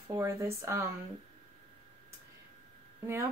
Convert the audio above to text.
For this nail